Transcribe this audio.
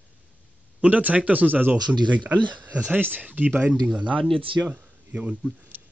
Und da zeigt das uns also auch schon direkt an. Das heißt, die beiden Dinger laden jetzt hier unten.